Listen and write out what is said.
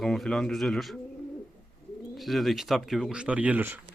Bakımı falan düzelir. Size de kitap gibi kuşlar gelir.